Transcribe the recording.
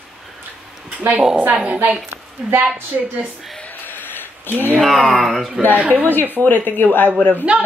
Like, Simon, like that shit just. Yeah. Nah, that's crazy. Nah, if it was your food, I think I would have. No.